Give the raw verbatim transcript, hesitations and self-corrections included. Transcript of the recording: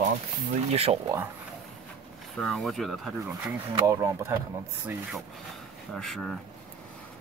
防滋一手啊。虽然我觉得它这种真空包装不太可能呲一手，但是。